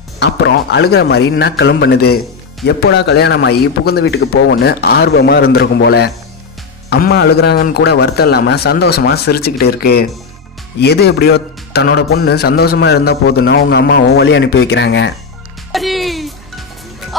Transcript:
அப்புறம் அழுகிற மாதிரி நக்கலும் பண்ணுது. எப்போடா கல்யாணமாகி புகுந்த வீட்டுக்கு போவோன்னு ஆர்வமாக இருந்திருக்கும் போல. அம்மா அழுகுறாங்கன்னு கூட வருத்தம் இல்லாமல் சந்தோஷமாக சிரிச்சுக்கிட்டே இருக்கு. எது எப்படியோ தன்னோட பொண்ணு சந்தோஷமாக இருந்தால் போதுன்னு அவங்க அம்மாவும் வழி அனுப்பி வைக்கிறாங்க.